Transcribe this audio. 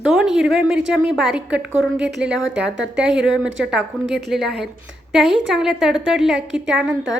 2 हिरव्या मिरच्या मी बारीक कट करून घेतलेल्या होत्या, तर त्या हिरव्या मिरच्या टाकून घेतलेल्या आहेत. त्याही चांगल्या तडतडल्या की त्यानंतर.